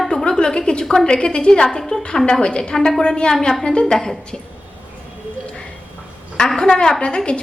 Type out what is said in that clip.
টুকরোগুলোকে কিছুক্ষণ রেখে দিচ্ছি যাতে একটু ঠান্ডা হয়ে যায়। ঠান্ডা করে নিয়ে আমি আপনাদের দেখাচ্ছি। এখন আমি আপনাদের কিছু